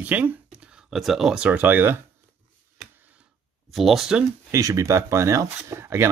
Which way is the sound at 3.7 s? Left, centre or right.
Centre.